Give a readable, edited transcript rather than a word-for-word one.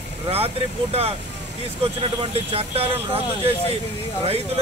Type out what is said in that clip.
రాత్రిపూట తీసుకొచ్చినటువంటి చట్టాలను రద్దు చేసి రైతుల.